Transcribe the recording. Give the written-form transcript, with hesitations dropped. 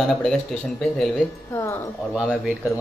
जाना पड़ेगा स्टेशन पे, रेलवे। हाँ। और वहाँ मैं वेट करूँगा।